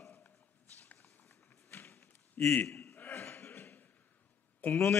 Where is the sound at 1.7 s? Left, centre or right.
Left.